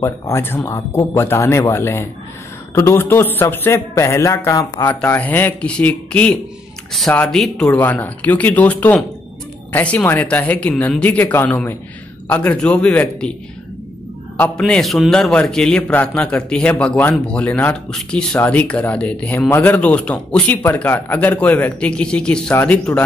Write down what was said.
पर आज हम आपको बताने वाले हैं। तो दोस्तों, सबसे पहला काम आता है किसी की शादी तुड़वाना, क्योंकि दोस्तों ऐसी मान्यता है कि नंदी के कानों में अगर जो भी व्यक्ति अपने सुंदर वर के लिए प्रार्थना करती है, भगवान भोलेनाथ उसकी शादी करा देते हैं। मगर दोस्तों उसी प्रकार अगर कोई व्यक्ति किसी की शादी तुड़ाने